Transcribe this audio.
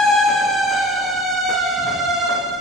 (no speech)